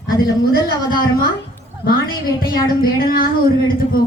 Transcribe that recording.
அதுல முதல் அவதாரமா மானை வேட்டையாடும் வேடனாக உருவெடுத்து.